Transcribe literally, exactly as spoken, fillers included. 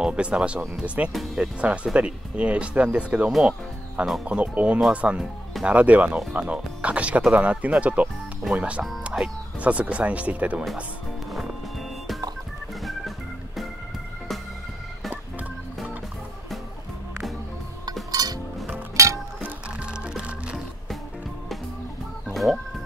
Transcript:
別な場所ですね、えー、探してたり、えー、してたんですけども、あのこの大野屋さんならではの、あの隠し方だなっていうのはちょっと思いました。はい、早速サインしていきたいと思います。お？